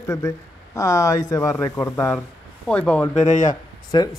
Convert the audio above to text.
Pepe. Ay, se va a recordar. Hoy va a volver ella.